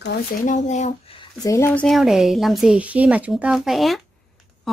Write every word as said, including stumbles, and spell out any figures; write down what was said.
Có giấy lau gel. Giấy lau gel để làm gì khi mà chúng ta vẽ?